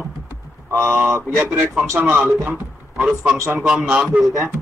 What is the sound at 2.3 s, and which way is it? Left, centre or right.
Speech, right.